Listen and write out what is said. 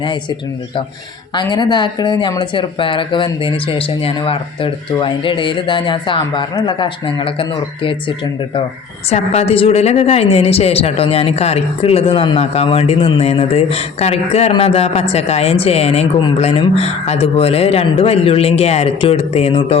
അയച്ചിട്ടുണ്ട് കേട്ടോ. അങ്ങനെ ഇതാക്കണ നമ്മൾ ചെറുപ്പയറൊക്കെ വെന്തതിന് ശേഷം ഞാൻ വറുത്തെടുത്തു. അതിന്റെ ഇടയിൽ ഇതാ ഞാൻ സാമ്പാറിനുള്ള കഷ്ണങ്ങളൊക്കെ നുറുക്കി വെച്ചിട്ടുണ്ട് കേട്ടോ. ചപ്പാത്തി ചൂടലൊക്കെ കഴിഞ്ഞതിന് ശേഷം കേട്ടോ ഞാൻ കറിക്കുള്ളത് നന്നാക്കാൻ വേണ്ടി നിന്നേന്നത്. കറിക്ക് പറഞ്ഞാൽ അതാ പച്ചക്കായും ചേനയും കുമ്പളനും അതുപോലെ 2 വല്യുള്ളിയും ക്യാരറ്റും എടുത്തേന്നു കേട്ടോ.